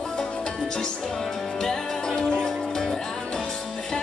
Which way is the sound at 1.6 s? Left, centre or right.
Centre.